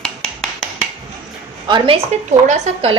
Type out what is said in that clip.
और मैं इसमें थोड़ा सा कलर